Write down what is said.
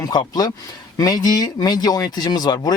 Kaplı. Medya oynatıcımız var. Buraya